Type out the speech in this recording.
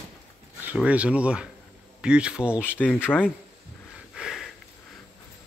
So here's another beautiful old steam train.